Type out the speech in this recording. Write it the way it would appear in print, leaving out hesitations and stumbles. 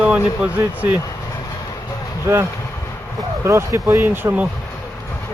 Позиції вже трошки по-іншому.